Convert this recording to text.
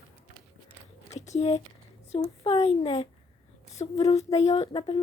Takie są fajne. Są na pewno.